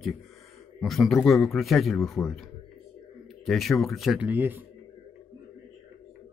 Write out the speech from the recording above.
Может, на другой выключатель выходит? У тебя еще выключатели есть?